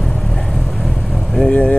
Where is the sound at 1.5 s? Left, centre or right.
Left.